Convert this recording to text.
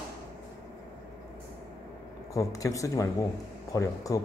그거 계속 쓰지 말고 버려. 그거.